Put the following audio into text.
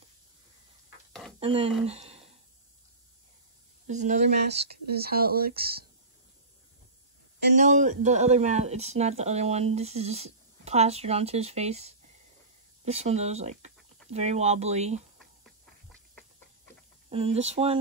And then there's another mask. This is how it looks. And no, the other mask, it's not the other one. This is just plastered onto his face. This one, though, is like very wobbly. And then this one